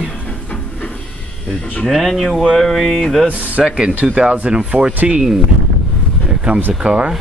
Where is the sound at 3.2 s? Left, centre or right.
Right.